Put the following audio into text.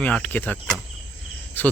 আমি আটকে থাকতাম।